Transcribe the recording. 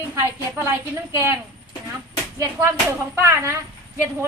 ไข่เก็บอะไรกินน้ำแกงนะเหยียดความเถอะของป้านะเหยียดหัว